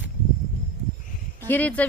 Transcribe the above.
खिरीचं.